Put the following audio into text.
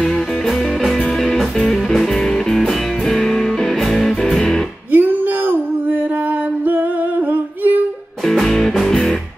You know that I love you.